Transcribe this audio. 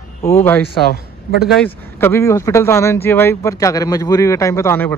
ओ भाई साहब, but guys कभी भी हॉस्पिटल तो आना नहीं चाहिए भाई, पर क्या करें मजबूरी के टाइम पे तो आना ही पड़ता।